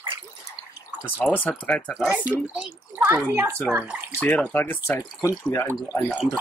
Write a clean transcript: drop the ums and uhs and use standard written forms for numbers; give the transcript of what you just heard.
Das Haus hat drei Terrassen und zu jeder Tageszeit konnten wir also eine andere.